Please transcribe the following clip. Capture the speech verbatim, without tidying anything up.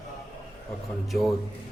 અખંડ જ્યોત.